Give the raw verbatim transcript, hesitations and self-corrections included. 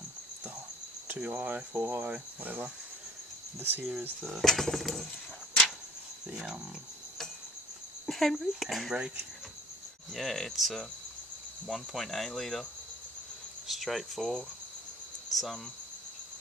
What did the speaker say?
The two high, four high, whatever. This here is the the um handbrake. Handbrake. Yeah, it's a one point eight litre straight four. It's um.